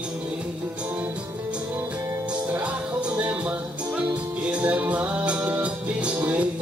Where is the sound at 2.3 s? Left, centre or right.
Centre.